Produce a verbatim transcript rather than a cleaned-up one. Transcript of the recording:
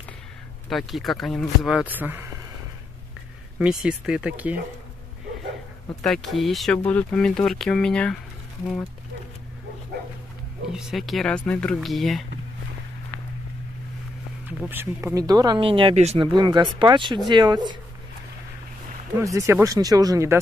Такие, как они называются? Мясистые такие. Вот такие еще будут помидорки у меня. Вот. И всякие разные другие. В общем, помидорами не обижены. Будем гаспачо делать. Ну, здесь я больше ничего уже не достану.